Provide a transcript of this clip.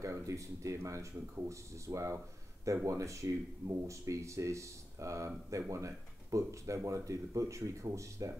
Go and do some deer management courses as well. They want to shoot more species. They want to do the butchery courses that